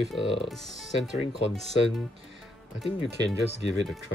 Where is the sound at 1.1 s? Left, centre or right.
Left.